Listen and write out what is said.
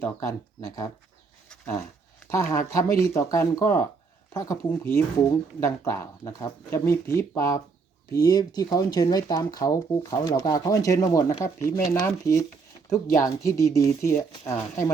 ต่อกันนะครับ ถ้าหากทำไม่ดีต่อกันก็พระกระพุงผีฝูงดังกล่าวนะครับ จะมีผีป่าผีที่เขาอัญเชิญไว้ตามเขาภูเขาเหล่ากาเขาอัญเชิญมาหมดนะครับ ผีแม่น้ำผีทุกอย่างที่ดีๆ ที่ให้มา